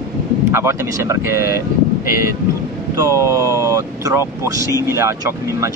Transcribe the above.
A volte mi sembra che è tutto troppo simile a ciò che mi immaginavo.